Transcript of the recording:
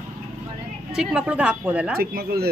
ಚಿಕ್ಕ ಮಕ್ಳಿಗೆ ಹಾಕ್ಬೋದಲ್ಲ? ಚಿಕ್ಕ ಮಕ್ಕಳು.